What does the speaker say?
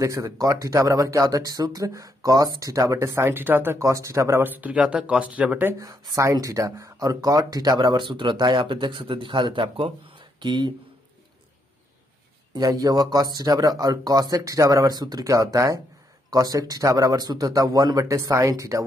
देख सकते हैं कॉट थीटा बराबर क्या होता है सूत्र, कॉस थीटा बटे साइन थीटा होता है। कॉस थीटा बराबर सूत्र क्या होता है, कॉस थीटा बटे साइन थीटा। और कॉट थीटा बराबर सूत्र होता है, यहाँ पे देख सकते हैं, दिखा देते हैं आपको कि यहाँ ये हुआ कॉस थीटा बराबर, और कॉसेक थीटा बराबर सूत्र क्या होता है, कॉसेक थीटा बराबर सूत्र होता है 1 बटे साइन थीटा।